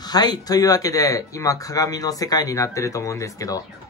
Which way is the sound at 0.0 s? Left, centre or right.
Centre.